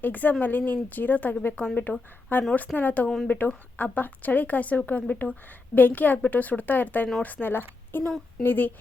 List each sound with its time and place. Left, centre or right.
0.0 s a woman's voice: left